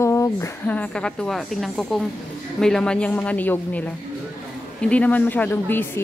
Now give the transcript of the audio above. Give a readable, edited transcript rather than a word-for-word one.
Kakatuwa. Tingnan ko kung may laman yung mga niyog nila. Hindi naman masyadong busy.